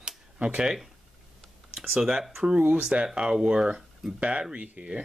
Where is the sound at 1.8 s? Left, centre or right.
Centre.